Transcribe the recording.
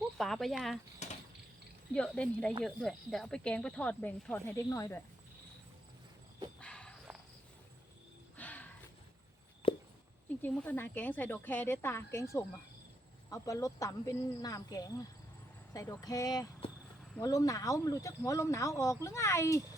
ป๋าปะยา เยอะได้นี่ได้เยอะด้วย เดี๋ยวเอาไปแกงไปทอดแบ่งทอดให้เด็กน้อยด้วย จริงๆมันก็น่าแกงใส่ดอกแคได้ตาแกงส้มอ่ะ เอาปลารสต่ำเป็นน้ำแกงอะใส่ดอกแค หัวลมหนาวไม่รู้จักหัวลมหนาวออกหรือไง